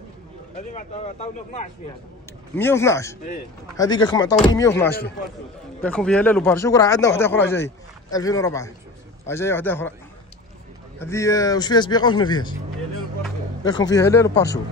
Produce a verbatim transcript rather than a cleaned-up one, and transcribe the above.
هذه عطاونا اثناعش فيها. مية واثناعش. إيه. هذه قال لكم عطاوني مية واثناعش فيها. قال لكم فيها l'aile و pare-chocs. راه عندنا واحدة أخرى جاية ألفين وأربعة، ها جاية واحدة أخرى. هذه واش فيها سبيقه واش ما فيهاش؟ قال لكم فيها l'aile و pare-chocs.